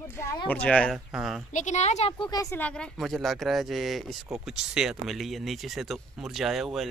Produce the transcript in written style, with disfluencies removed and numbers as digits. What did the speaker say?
मुरझाया। हाँ, लेकिन आज आपको कैसे लग रहा है? मुझे लग रहा है जो इसको कुछ सेहत मिली है, नीचे से तो मुरझाया हुआ है।